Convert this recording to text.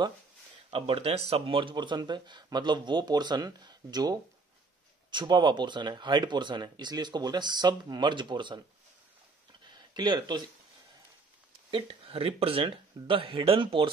अब बढ़ते हैं सबमर्ज पोर्शन पे, मतलब वो पोर्शन जो छुपा हुआ पोर्शन है, हाइड पोर्शन है, इसलिए इसको बोलते हैं submerge portion. Clear? तो it represent the hidden portion.